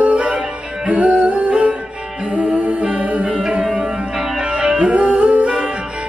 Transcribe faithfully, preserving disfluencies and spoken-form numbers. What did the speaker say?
Ooh, ooh, ooh.